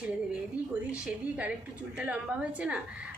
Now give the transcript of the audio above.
ছেড়ে দেবে, এদিক ওদিক সেদিক। আর একটু চুলটা লম্বা হয়েছে না,